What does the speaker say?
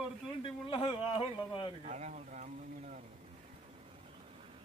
ஒரு தூண்டி முள்ள அது உள்ளதா இருக்கு. அதான் சொல்கிறேன், 50 மீன் தான் இருக்கும்.